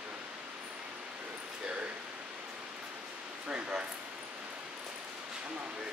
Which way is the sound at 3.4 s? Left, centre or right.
Right.